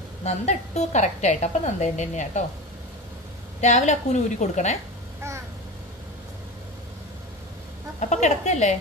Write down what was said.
നന്ദ ഇട്ടു കറക്റ്റായിട്ട്. അപ്പൊ നന്ദേന്റെ തന്നെയാ കേട്ടോ. രാവിലെ അക്കൂന് ഊരി കൊടുക്കണേ. അപ്പൊ കിടക്കല്ലേ?